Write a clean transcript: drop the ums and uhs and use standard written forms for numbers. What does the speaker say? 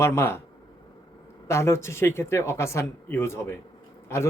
মা, তাহলে হচ্ছে সেই ক্ষেত্রে অকাসান ইউজ হবে। আর।